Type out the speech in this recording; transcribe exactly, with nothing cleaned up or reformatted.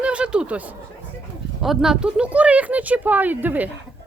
Вони вже тут ось. Одна тут. Ну, кури їх не чіпають, диви.